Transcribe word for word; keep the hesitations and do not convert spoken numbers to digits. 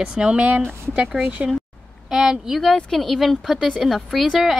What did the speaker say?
A snowman decoration. And you guys can even put this in the freezer.